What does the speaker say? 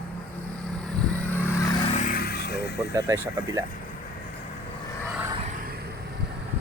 So punta tayo sa kabila.